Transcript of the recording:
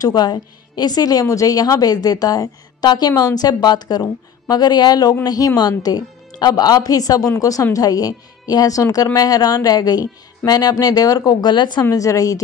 चुका है, इसीलिए मुझे यहाँ भेज देता है ताकि मैं उनसे बात करूँ, मगर यह लोग नहीं मानते। अब आप ही सब उनको समझाइए। यह सुनकर मैं हैरान रह गई। मैंने अपने देवर को गलत समझ रही थी।